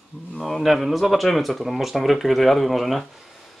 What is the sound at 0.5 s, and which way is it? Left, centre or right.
Speech, centre.